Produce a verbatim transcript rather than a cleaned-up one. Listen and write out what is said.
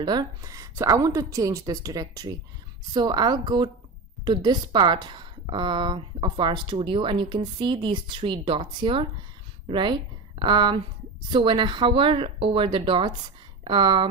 So I want to change this directory. So I'll go to this part uh, of RStudio, and you can see these three dots here, right? Um, so when I hover over the dots, um,